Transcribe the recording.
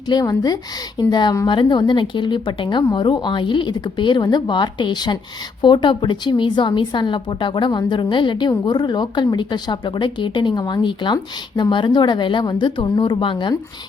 வந்து இந்த மருந்து வந்து நான் கேள்விப்பட்டேங்க. மரு ஆயில். இதுக்கு பேர் வந்து வார்டேஷன். ஃபோட்டோ பிடிச்சி மீசானில் போட்டால் கூட வந்துருங்க. இல்லாட்டி உங்கள் ஊர் லோக்கல் மெடிக்கல் ஷாப்பில் கூட கேட்டு நீங்கள் வாங்கிக்கலாம். இந்த மருந்தோட விலை வந்து 90 ரூபாங்க.